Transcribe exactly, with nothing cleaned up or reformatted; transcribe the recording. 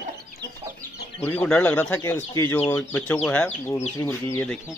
मुर्गी को डर लग रहा था कि उसकी जो बच्चों को है वो दूसरी मुर्गी, ये देखें।